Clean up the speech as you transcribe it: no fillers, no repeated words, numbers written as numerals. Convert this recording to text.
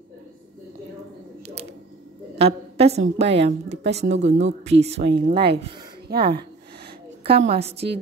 Na person kpai am, the person no go know peace for im life. Yeah, karma still.